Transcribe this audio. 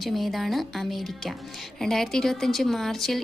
ഏതാണ്? അമേരിക്ക. 2025 മാർച്ചിൽ.